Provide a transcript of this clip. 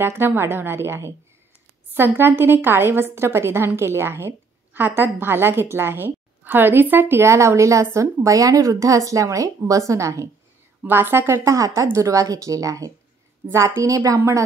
पराक्रम वाढवणारी आहे. संक्रांतीने काळे वस्त्र परिधान केले आहेत. हातात भाला घेतला आहे. हळदीचा टिळा लावलेला असून वयाने वृद्ध असल्यामुळे बसून आहे. वासाकरता हातात दुर्वा घेतलेला आहे. जातीने ब्राह्मण.